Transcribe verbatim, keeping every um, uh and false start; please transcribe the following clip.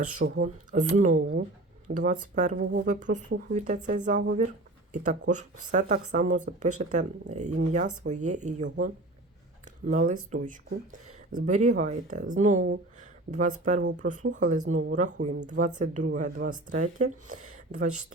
Першого знову двадцять першого ви прослухаєте цей заговір. І також все так само запишете ім'я своє і його на листочку. Зберігаєте. Знову двадцять першого прослухали, знову рахуємо двадцять друге, двадцять третє, двадцять четверте.